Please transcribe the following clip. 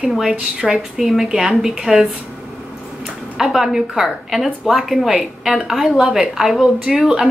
And white stripe theme again because I bought a new car and it's black and white and I love it. I will do an